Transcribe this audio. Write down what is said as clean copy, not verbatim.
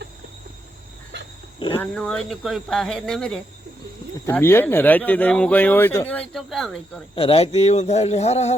નાનું હોય ને કોઈ પાસે ને મરે. તો બીએ જ ને, રાતે તો એવું કઈ હોય તો. હોય તો કામ કરે. રાતે એવું થાય એટલે હારા.